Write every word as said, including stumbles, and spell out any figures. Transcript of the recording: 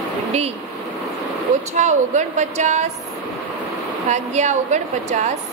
D ઓછા ઓગણપચાસ ભાગ્યા ઓગણપચાસ.